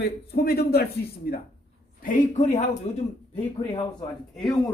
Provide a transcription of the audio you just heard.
소매점도 할 수 있습니다. 베이커리 하우스, 요즘 베이커리 하우스 아주 대형으로.